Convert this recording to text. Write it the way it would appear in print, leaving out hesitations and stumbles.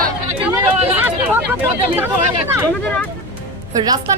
রাস্তা।